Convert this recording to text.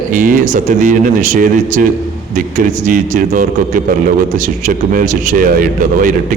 ഈ സത്യദീനിനെ നിഷേധിച്ച് ധിക്കരിച്ച് ജീവിച്ചിരുന്നവർക്കൊക്കെ പരലോകത്ത് ശിക്ഷയ്ക്കുമേൽ ശിക്ഷയായിട്ട് അഥവാ ഇരട്ടി.